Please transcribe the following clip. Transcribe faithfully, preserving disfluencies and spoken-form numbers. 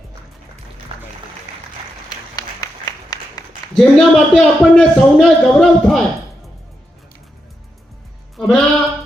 જેમના માટે આપણને સૌને ગૌરવ થાય. હમણાં.